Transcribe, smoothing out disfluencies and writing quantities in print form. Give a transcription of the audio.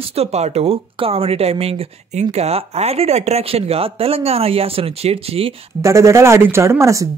తో పాటు comedy timing ఇంకా యాడెడ్ అట్రాక్షన్ గా తెలంగాణ యాసను చేర్చి దడదడలాడించాడు మన.